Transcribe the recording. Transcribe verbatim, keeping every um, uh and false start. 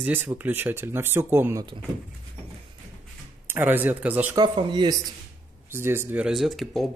Здесь выключатель на всю комнату. Розетка за шкафом есть. Здесь две розетки по